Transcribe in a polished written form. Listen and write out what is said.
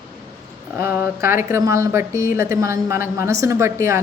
కార్యక్రమాలను బట్టి, లేకపోతే మన మనసును బట్టి.